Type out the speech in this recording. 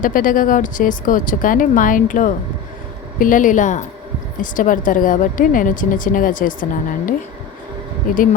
పెద్దగా కూడా చేసుకోవచ్చు, కానీ మా ఇంట్లో పిల్లలు ఇలా ఇష్టపడతారు కాబట్టి నేను చిన్న చిన్నగా చేస్తున్నానండి. ఇది.